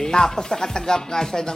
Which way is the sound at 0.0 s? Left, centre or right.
Left.